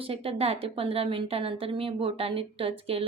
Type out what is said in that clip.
शकता 10 ते 15 मिनिटानंतर मी बोटाने टच केलं.